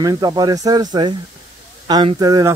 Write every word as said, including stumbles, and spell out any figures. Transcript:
Aparecerse antes de la